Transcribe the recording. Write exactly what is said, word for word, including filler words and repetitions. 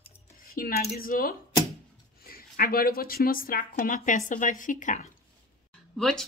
Finalizou. Agora eu vou te mostrar como a peça vai ficar. Vou te